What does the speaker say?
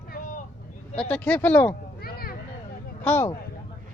একটা খেয়ে ফেলো, খাও।